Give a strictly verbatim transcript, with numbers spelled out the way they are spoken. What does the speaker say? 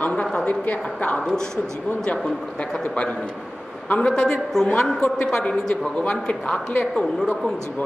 আমরা তাদেরকে একটা আদর্শ জীবনযাপন দেখাতে পারিনি, আমরা তাদের প্রমাণ করতে পারিনি যে ভগবানকে ডাকলে একটা অন্যরকম জীবন।